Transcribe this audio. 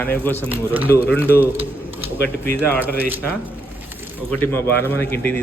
అనే కోసం రెండు రెండు, ఒకటి పిజ్జా ఆర్డర్ చేసిన, ఒకటి మా బాలమనకి ఇంటికి.